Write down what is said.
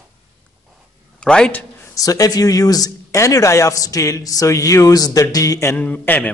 Right? So if you use any die of steel, so use the D in mm.